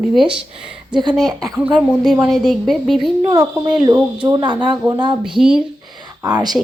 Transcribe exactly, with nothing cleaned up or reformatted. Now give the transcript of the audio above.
পরিবেশ, যেখানে এখনকার মন্দির মানে দেখবে বিভিন্ন রকমের লোকজন, আনাগোনা, ভিড়, আর সেই।